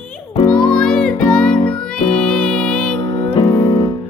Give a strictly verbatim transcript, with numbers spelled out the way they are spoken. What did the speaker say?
Golden wings.